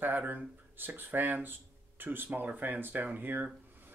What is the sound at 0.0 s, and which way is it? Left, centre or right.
Speech, right.